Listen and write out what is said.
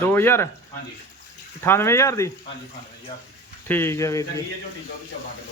2000؟ ہاں جی۔ 98,000 دی؟ ہاں جی، 98,000 دی۔ ٹھیک ہے ویر جی۔ چنگی ہے جھوٹی، ددھ 14 کلو۔